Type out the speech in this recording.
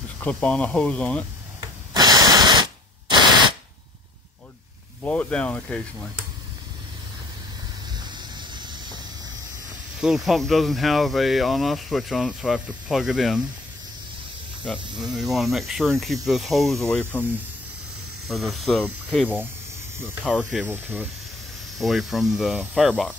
Just clip on a hose on it. Or blow it down occasionally. This little pump doesn't have a on-off switch on it, so I have to plug it in. You want to make sure and keep this hose away from, or this cable, the power cable to it, away from the firebox.